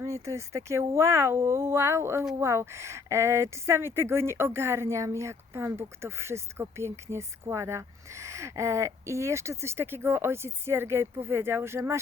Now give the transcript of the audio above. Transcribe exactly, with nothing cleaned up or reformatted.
Mnie to jest takie wow, wow, wow. E, czasami tego nie ogarniam, jak Pan Bóg to wszystko pięknie składa. E, I jeszcze coś takiego ojciec Siergiej powiedział, że masz